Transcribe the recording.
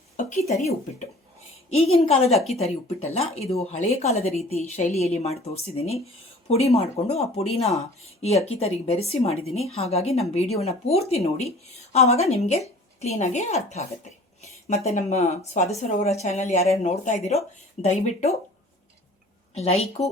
ಅಕ್ಕಿ ತರಿ ಉಪ್ಪಿಟ್ಟು. ಈಗಿನ ಕಾಲದ ಅಕ್ಕಿ ತರಿ ಉಪ್ಪಿಟ್ಟಲ್ಲ, ಇದು ಹಳೆಯ ಕಾಲದ ರೀತಿ ಶೈಲಿಯಲ್ಲಿ ಮಾಡಿ ತೋರಿಸಿದ್ದೀನಿ. ಪುಡಿ ಮಾಡಿಕೊಂಡು ಆ ಪುಡಿನ ಈ ಅಕ್ಕಿ ತರಿಗೆ ಬೆರೆಸಿ ಮಾಡಿದ್ದೀನಿ. ಹಾಗಾಗಿ ನಮ್ಮ ವಿಡಿಯೋನ ಪೂರ್ತಿ ನೋಡಿ, ಆವಾಗ ನಿಮಗೆ ಕ್ಲೀನಾಗಿ ಅರ್ಥ ಆಗುತ್ತೆ. ಮತ್ತು ನಮ್ಮ ಸ್ವಾದ ಸರೋವರ ಚಾನಲ್ ಯಾರ್ಯಾರು ನೋಡ್ತಾ ಇದ್ದೀರೋ ದಯವಿಟ್ಟು ಲೈಕು.